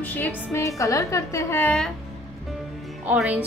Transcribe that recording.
Shapes में colour करते हैं। ऑरेंज।